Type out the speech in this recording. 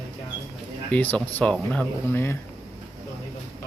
ปี22นะครับองค์นี้